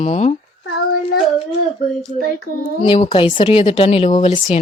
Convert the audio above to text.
నీవు కైసరు ఎదుట నిలువవలసి.